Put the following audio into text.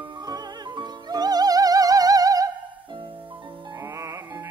And you? And